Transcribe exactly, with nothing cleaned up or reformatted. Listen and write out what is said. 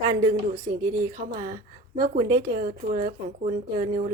การดึงดูดสิ่งดีๆเข้ามา เมื่อคุณได้เจอ True Love ของคุณเจอ New